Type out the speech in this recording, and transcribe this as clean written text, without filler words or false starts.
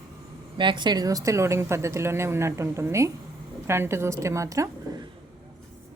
Back side చూస్తే loading పద్ధతిలోనే ఉన్నట్టు ఉంటుంది. ఫ్రంట్ చూస్తే మాత్రం.